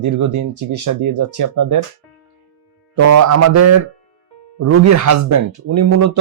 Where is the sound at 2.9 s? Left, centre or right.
Right.